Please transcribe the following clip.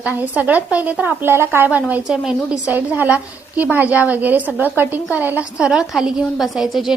आहे. सगळ्यात पहिले तर आपल्याला काय बनवायचं मेनू डिसाईड झाला की भाज्या वगैरे सगळं कटिंग करायला सरळ खाली घेऊन बसायचं. जे.